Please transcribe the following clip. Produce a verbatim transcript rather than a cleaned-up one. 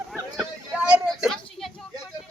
अशी याच्यावर पडले.